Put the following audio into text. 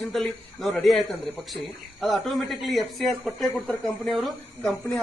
ಅಲ್ಲಿ ನಾವು ರೆಡಿ ಆಯ್ತಂದ್ರೆ ಪಕ್ಷಿ ಅದು ಆಟೋಮೆಟಿಕ್ಲಿ FCR ಕೊಟ್ಟೆ ಕೊಡ್ತಾರೆ ಕಂಪನಿಯವರು. ಕಂಪನಿ.